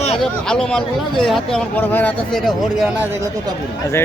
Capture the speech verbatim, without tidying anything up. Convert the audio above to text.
ভালো মালগুলো যে হাতে আমার বড় ভাইয়ের হাতে আছে, এটা হরিয়ানা, যেগুলো তোতাপুরি। আচ্ছা।